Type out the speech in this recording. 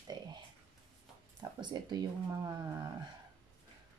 Tapos, ito yung mga